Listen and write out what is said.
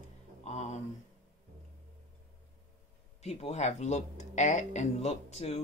People have looked at and looked to.